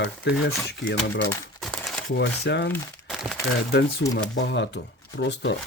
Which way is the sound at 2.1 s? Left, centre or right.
Left.